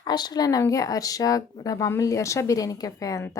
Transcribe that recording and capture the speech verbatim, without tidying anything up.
ಅಷ್ಟರಲ್ಲೇ ನಮಗೆ ಹರ್ಷ ಮಾಮೂಲಿ ಹರ್ಷ ಬಿರಿಯಾನಿ ಕೆಫೆ ಅಂತ.